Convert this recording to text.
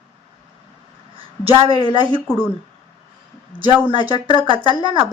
ज्या वेळेला इकडून जेवणाच्या ट्रका चालल्या ना.